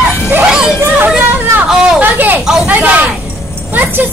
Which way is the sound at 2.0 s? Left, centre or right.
Right.